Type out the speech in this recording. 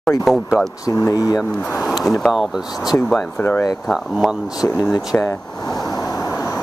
Three bald blokes in the barbers, two waiting for their haircut and one sitting in the chair.